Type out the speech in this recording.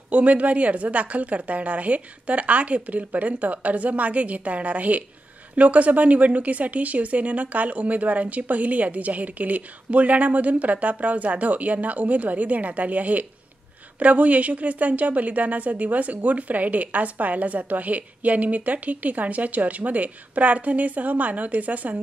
उमेदवारी अर्ज दाखल करता येणार आहे, तर 8 एप्रिलपर्यंत अर्ज मागे घेता येणार आहे. लोकसभा निवडणुकीसाठी शिवसेनेनं काल उमेदवारांची पहिली यादी जाहीर केली. बुलडाणामधून प्रतापराव जाधव यांना उमेदवारी देण्यात आली आहे. प्रभू येशू ख्रिस्तांच्या बलिदानाचा दिवस गुड फ्रायडे आज पाळला जातो आहे. यानिमित्त ठिकठिकाणच्या चर्चमध्ये प्रार्थनेसह मानवतेचा संदेश.